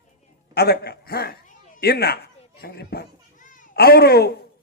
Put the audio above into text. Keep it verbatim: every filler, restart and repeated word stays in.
ಅದಕ್ಕ ಹಾ. ಇನ್ನ ಹೆಂಗ್ರಿಪ್ಪ? ಅವರು.